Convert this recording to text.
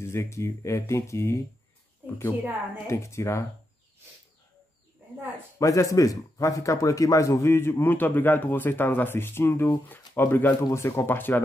Dizer que tem que ir. Tem que tirar, né? Tem que tirar. Verdade. Mas é assim mesmo. Vai ficar por aqui mais um vídeo. Muito obrigado por você estar nos assistindo. Obrigado por você compartilhar.